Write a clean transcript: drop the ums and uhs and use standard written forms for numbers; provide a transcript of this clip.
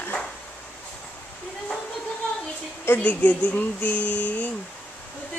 Tignan mo pagkakangiti. Eh, digading-ding. Buti.